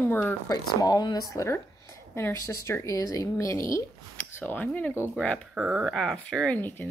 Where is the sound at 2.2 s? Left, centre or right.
Left.